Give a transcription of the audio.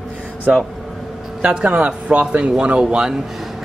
So that's kind of like frothing 101.